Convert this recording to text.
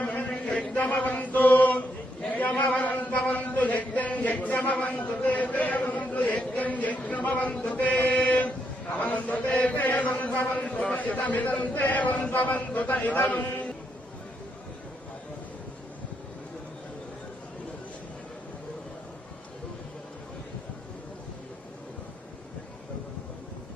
యజ్ఞమవంతు యజ్ఞమవంతవంతు యజ్ఞం యజ్ఞమవంతు తే తే వంతు యజ్ఞం యజ్ఞమవంతు తే అవంతు తే తే వంతవంతు ఇదమిదం తే వంతవంతు త ఇదం.